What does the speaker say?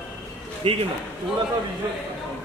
ठीक है मैम, थोड़ा सा विजुअल।